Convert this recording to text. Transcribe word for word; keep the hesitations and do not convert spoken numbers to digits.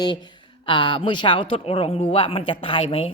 อ่าเมื่อเช้าทดลองดูว่ามันจะตายไหม